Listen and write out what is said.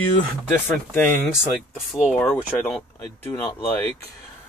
Few different things like the floor, which I do not like.